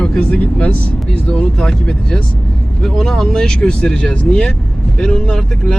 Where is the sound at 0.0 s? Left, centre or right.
Left.